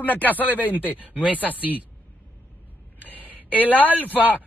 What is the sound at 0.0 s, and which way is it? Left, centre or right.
Speech, left.